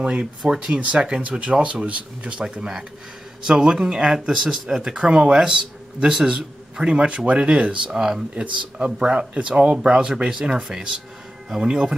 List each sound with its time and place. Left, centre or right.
0.0 s a man's voice: centre
4.9 s a man's voice: right